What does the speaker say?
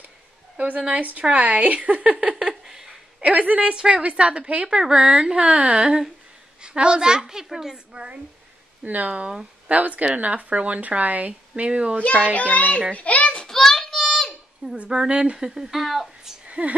It was a nice try. It was a nice try. We saw the paper burn, huh? Well, that paper didn't burn. No. That was good enough for one try. Maybe we'll try again later. It's burning! It's burning. Out.